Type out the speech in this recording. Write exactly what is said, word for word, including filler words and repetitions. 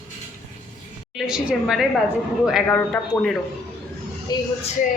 চলে এসেছি চেম্বারে, বাজে পুরো এগারোটা পনেরো। এই হচ্ছে।